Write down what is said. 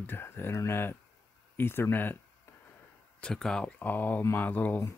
The internet, Ethernet, took out all my little